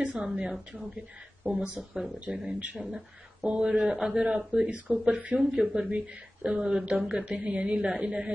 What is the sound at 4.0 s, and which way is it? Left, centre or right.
Speech, centre.